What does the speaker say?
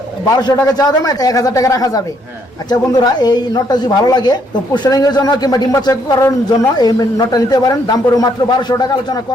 1200 টাকা চাওয়া দাম, 1000 টাকা রাখা যাবে। হ্যাঁ। আচ্ছা বন্ধুরা, এই নটটা যদি ভালো লাগে তো পোস্টারিং এর জন্য কিংবা ডিম বাচ্চা করার জন্য এই নটটা নিতে পারেন। দাম পড়বে মাত্র 1200 টাকা। আলোচনা।